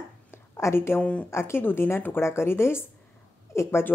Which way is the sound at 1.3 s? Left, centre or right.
Left.